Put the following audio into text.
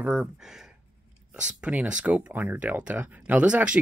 Putting a scope on your Delta. Now this actually